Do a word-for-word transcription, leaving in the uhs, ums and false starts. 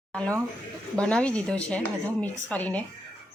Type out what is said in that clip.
ચાલો, બનાવી દીધો છે બધો મિક્સ કરીને.